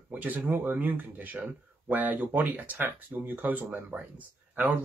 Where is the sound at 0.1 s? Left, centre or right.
Right.